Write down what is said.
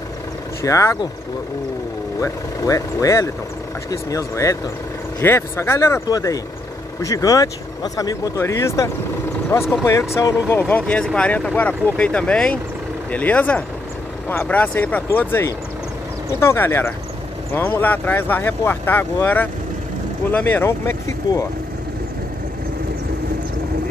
Thiago, o Wellington, acho que é isso mesmo, o Wellington, Jefferson, a galera toda aí. O Gigante, nosso amigo motorista, nosso companheiro que saiu no Volvão 540 agora há pouco aí também, beleza? Um abraço aí pra todos aí. Então, galera, vamos lá atrás, lá reportar agora o lameirão, como é que ficou, ó.